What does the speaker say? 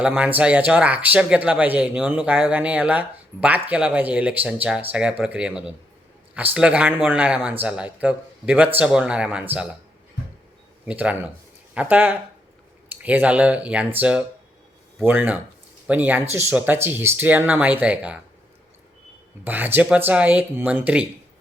याला माणसा याच्यावर आक्षेप घेतला पाहिजे. निवडणूक आयोगाने याला बाद केला पाहिजे इलेक्शनच्या सगळ्या प्रक्रियेमधून. असलं घाण बोलणाऱ्या माणसाला, इतकं बिभत्स बोलणाऱ्या माणसाला. मित्रांनो, आता हे झालं यांचं बोलणं, पण यांची स्वतःची हिस्ट्री यांना माहीत आहे का? भाजपचा एक मंत्री.